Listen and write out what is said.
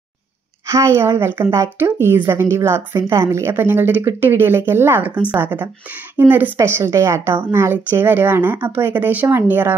Hi all, welcome back to E70 vlogs in family. അപ്പോൾ ഞങ്ങളുടെ ഒരു കുട്ടി വീഡിയോയിലേക്ക് എല്ലാവർക്കും സ്വാഗതം. ഇന്നൊരു സ്പെഷ്യൽ ഡേ ആട്ടോ. നാളെ ഇച്ചേ വരുവാണ്. അപ്പോൾ ഏകദേശം 1 ഇയർ.